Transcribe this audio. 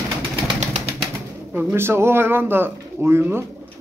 Bak mesela o hayvan da oyunlu.